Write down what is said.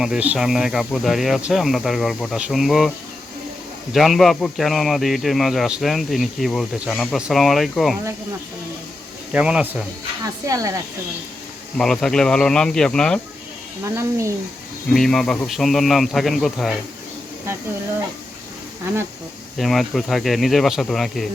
আমাদের সামনে এক আপু দাঁড়িয়ে আছে, আমরা তার গল্পটা শুনবো, জানবো আপু কেন আমাদের ইউটিউবের মাঝে আসলেন, তিনি কি বলতে চান। আপু আসসালামু আলাইকুম। ওয়ালাইকুম আসসালাম ভাই। কেমন আছেন? আছি, আল্লাহ রাখছে ভালো। ভালো থাকলে ভালো। নাম কি আপনার? আমার নাম মিম। মিমা বা খুব সুন্দর নাম। থাকেন কোথায়? তাকে হলো আহমেদপুর। হেমায়তপুর থাকে। নিজের বাসা তো নাকি?